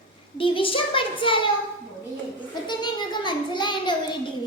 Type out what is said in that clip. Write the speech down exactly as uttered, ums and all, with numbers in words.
Division പഠിച്ചാലോ? ബോർഡിൽ എഴുതിയപ്പോ തന്നെ നിങ്ങൾക്ക് മനസ്സിലായേണ്ട ഒരു ഡിവിഷൻ.